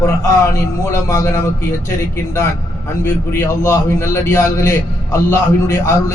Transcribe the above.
குர்ஆனின் மூலமாக நமக்கு எச்சரிக்கின்றான். அன்பிற்குரிய அல்லாஹ்வின் நல்லடியார்களே, அல்லாஹ்வினுடைய அருளை